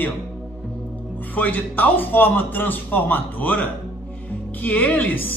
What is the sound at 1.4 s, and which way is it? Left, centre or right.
A woman's voice, left.